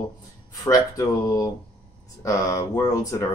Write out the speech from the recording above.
fractal worlds that are